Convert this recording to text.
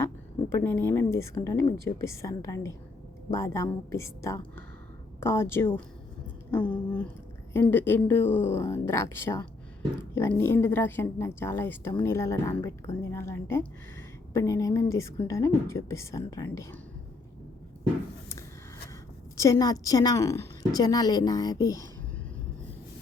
ఇప్పుడు నేను ఏమేమి తీసుకుంటానో మీకు చూపిస్తాను రండి. బాదాము, పిస్తా, కాజు, ఎండు ద్రాక్ష, ఇవన్నీ. ఎండు ద్రాక్ష అంటే నాకు చాలా ఇష్టం, నీళ్ళలో నానబెట్టుకొని తినాలంటే. ఇప్పుడు నేను ఏమేమి తీసుకుంటానో మీకు చూపిస్తాను రండి. చనా లేనా అవి.